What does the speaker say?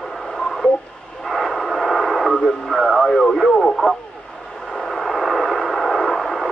Hajo, jo, kom.